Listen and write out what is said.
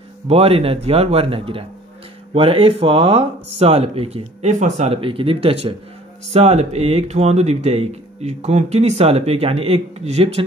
بارê nediyar wernegire. Were êfa salib êkê. Êfa salib êkê dê bite çi؟ سالب êk tuwandu dê bite êk. Komkinî salib êk yani êk jê biçin.